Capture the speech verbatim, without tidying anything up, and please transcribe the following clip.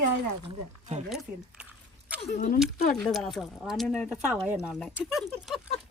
म्हणून तोडलं जरासं आणि नाही तर चावा येणार नाही.